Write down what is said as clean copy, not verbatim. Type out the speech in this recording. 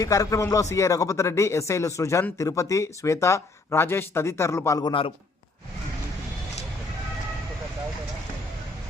ఈ కార్యక్రమంలో సీఐ రఘుపతిరెడ్డి, ఎస్ఐలు సృజన్, తిరుపతి, శ్వేత, రాజేష్ తదితరులు పాల్గొన్నారు.